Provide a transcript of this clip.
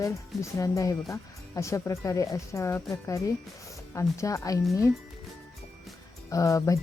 दुसऱ्यांदा आहे बघा. अशा प्रकारे आमच्या आईने.